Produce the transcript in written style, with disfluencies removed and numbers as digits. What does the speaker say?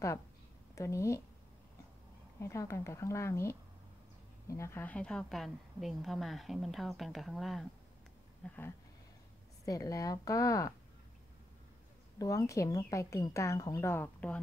กับตัวนี้ ให้เท่ากันกับข้างล่างนี้ นี่นะคะให้เท่ากันดึงเข้ามาให้มันเท่ากันกับข้างล่าง นะคะ เสร็จแล้วก็ ล้วงเข็มลงไปกึ่งกลางของดอกตัว